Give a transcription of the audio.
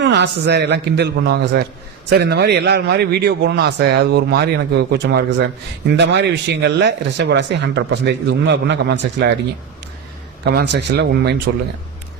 ஆசை சார், எல்லாம் கிண்டல் பண்ணுவாங்க சார். சார் இந்த மாதிரி எல்லாரும் மாதிரி வீடியோ போடணும்னு ஆசை, அது ஒரு மாதிரி எனக்கு கூச்சமாக இருக்குது சார். இந்த மாதிரி விஷயங்களில் ரிஷபராசி 100%. இது உண்மை அப்படின்னா கமெண்ட் செக்ஷனில் அடிங்க, கமெண்ட் செக்ஷனில் உண்மைன்னு சொல்லுங்கள்.